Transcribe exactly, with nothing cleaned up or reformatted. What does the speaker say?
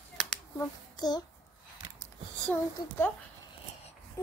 Bu bitti. Şimdi de.